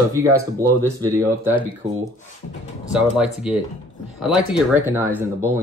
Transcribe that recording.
So if you guys could blow this video up, that'd be cool. Because I'd like to get recognized in the bowling.